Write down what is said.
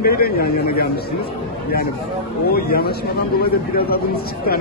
Bey'le yan yana gelmişsiniz. Yani o yanaşmadan dolayı da biraz adınız çıktı. Hani.